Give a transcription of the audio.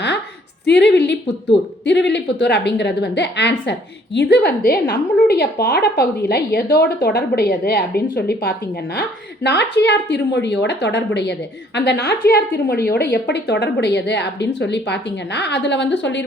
திருவில்லிபுத்தூர். திருவில்லிபுத்தூர் அப்படிங்கிறது வந்து ஆன்சர். இது வந்து நம்மளுடைய பாடப்பகுதியில் எதோடு தொடர்புடையது அப்படின்னு சொல்லி பார்த்தீங்கன்னா நாச்சியார் திருமொழியோட தொடர்புடையது. அந்த நாச்சியார் திருமொழியோடு எப்படி தொடர்புடையது அப்படின்னு சொல்லி பார்த்தீங்கன்னா அதில் வந்து.